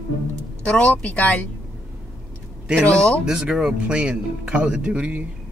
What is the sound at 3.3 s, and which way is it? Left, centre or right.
Speech, centre.